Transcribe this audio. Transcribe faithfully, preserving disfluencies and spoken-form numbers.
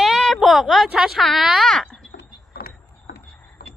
บอกว่าช้าๆ